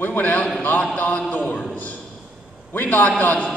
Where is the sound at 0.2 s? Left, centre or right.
Left.